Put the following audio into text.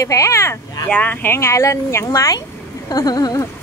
Khỏe ha. Dạ, hẹn ngày lên nhận máy.